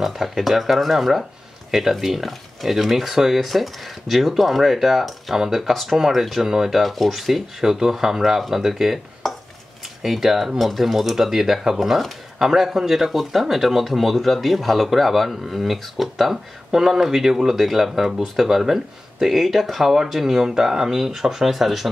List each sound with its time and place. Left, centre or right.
0.0 s speech: centre
6.7 s speech: centre